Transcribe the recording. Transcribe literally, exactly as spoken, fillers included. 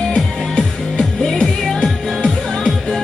Baby, you're no longer.